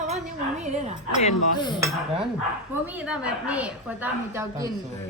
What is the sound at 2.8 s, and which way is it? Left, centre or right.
Speech, centre.